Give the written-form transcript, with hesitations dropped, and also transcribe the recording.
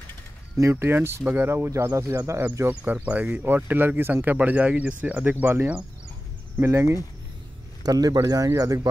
Nutrients वगैरह वो ज़्यादा से ज़्यादा एब्जॉर्ब कर पाएगी और टिलर की संख्या बढ़ जाएगी, जिससे अधिक बालियाँ मिलेंगी, कल्ले बढ़ जाएंगे, अधिक।